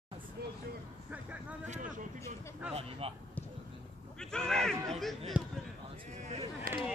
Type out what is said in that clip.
Keep going, Sean, keep going.